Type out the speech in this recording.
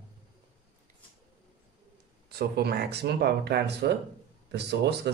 So for maximum power transfer, the source